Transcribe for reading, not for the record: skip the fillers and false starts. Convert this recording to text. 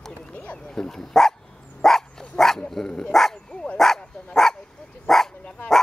Igår och pratade om att det var 2500 varv.